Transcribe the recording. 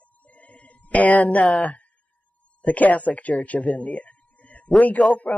And the Catholic Church of India. We go from